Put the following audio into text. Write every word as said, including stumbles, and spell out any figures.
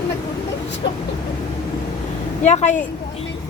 Nag-online shop. Yeah, kay.